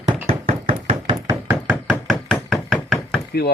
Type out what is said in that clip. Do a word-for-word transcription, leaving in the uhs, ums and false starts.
คือว่า